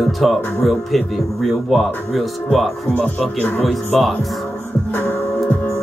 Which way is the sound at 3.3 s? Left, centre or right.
Centre.